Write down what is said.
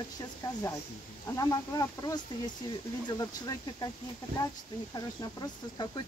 Вообще сказать. Она могла просто, если видела в человеке какие-то качества нехорошие, она просто с какой-то